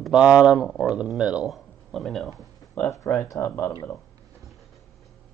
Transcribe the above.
Bottom, or the middle? Let me know. Left, right, top, bottom, middle.